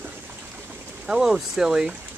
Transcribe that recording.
Hello, silly.